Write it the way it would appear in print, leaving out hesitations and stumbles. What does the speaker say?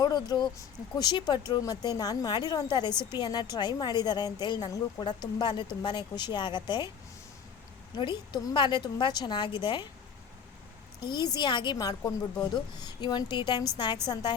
ನೋಡಿದ್ರು, ಖುಷಿಪಟ್ಟರು ಮತ್ತು ನಾನು ಮಾಡಿರುವಂಥ ರೆಸಿಪಿಯನ್ನು ಟ್ರೈ ಮಾಡಿದ್ದಾರೆ ಅಂತೇಳಿ ನನಗೂ ಕೂಡ ತುಂಬ ಅಂದರೆ ತುಂಬಾ ಖುಷಿ ಆಗತ್ತೆ. ನೋಡಿ, ತುಂಬ ಅಂದರೆ ತುಂಬ ಚೆನ್ನಾಗಿದೆ. ಈಸಿಯಾಗಿ ಮಾಡ್ಕೊಂಡ್ಬಿಡ್ಬೋದು. ಇವನ್ tea time snacks ಅಂತ.